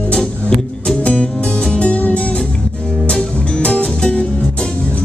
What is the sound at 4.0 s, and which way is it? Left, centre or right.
Music, left.